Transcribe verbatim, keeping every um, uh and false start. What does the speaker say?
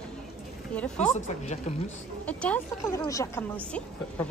Beautiful. This looks like Jacquemus. It does look a little Jacquemus. But probably.